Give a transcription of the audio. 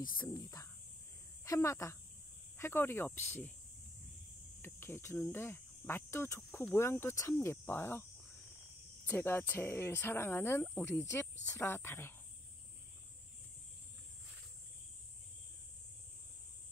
있습니다. 해마다 해거리 없이 이렇게 주는데 맛도 좋고 모양도 참 예뻐요. 제가 제일 사랑하는 우리 집 수라다래.